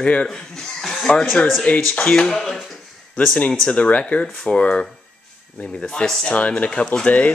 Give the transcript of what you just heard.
Here at Archers HQ, listening to the record for maybe the fifth time in a couple days.